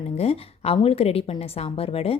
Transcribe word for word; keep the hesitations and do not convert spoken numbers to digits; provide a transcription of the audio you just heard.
அவங்களுக்கு ரெடி பண்ண சாம்பார் வடை.